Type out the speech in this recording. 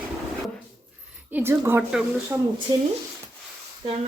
এই যে ঘরটাগুলো সব মুছে নিই, কারণ।